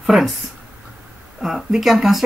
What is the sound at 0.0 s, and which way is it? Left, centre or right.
Speech, centre.